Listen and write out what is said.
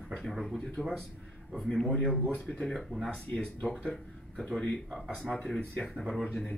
Партнеров будет у вас. В Мемориал госпитале у нас есть доктор, который осматривает всех новорожденных.